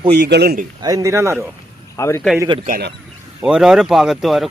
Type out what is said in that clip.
കുഴികളുണ്ട്. അതെന്തിനാണെന്നറിയോ? അവർക്ക് അതിൽ കെടുക്കാനാ. ഓരോരോ ഭാഗത്തും ഓരോ.